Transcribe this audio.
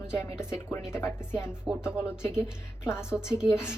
অনুযায়ী আমি এটা সেট করে নিতে পারতেছি। And fourth of all হচ্ছে গিয়ে ক্লাস হচ্ছে গিয়ে।